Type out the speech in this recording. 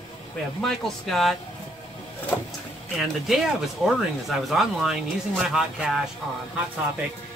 We have Michael Scott. And the day I was ordering this, I was online using my Hot Cash on Hot Topic.